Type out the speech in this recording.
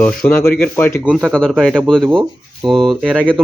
তো সুনাগরিকের কয়টি গুণ থাকা দরকার এটা বলে দেবো। তো এর আগে।